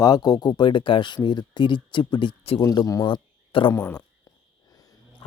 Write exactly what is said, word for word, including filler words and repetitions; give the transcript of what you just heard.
Pak occupied Kashmir തിരിച്ചു പിടിച്ചുകൊണ്ട് മാത്രമാണ്.